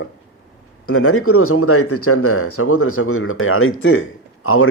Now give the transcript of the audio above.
அந்த நரிக்குறவ சமுதாயத்தைச் சேர்ந்த சகோதர சகோதரிகளை அழைத்து அவர்.